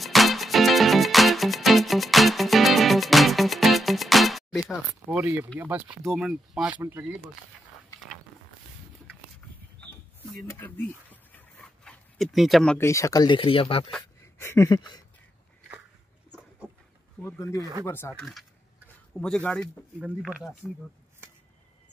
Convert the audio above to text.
हो रही है भैया, बस 2 मिनट 5 मिनट लगेंगे बस। ये मैं कर दी। इतनी चमक गई, शक्ल दिख रही है अब आप। बहुत गंदी हो जाती बरसात में, मुझे गाड़ी गंदी बर्दाश्त नहीं होती।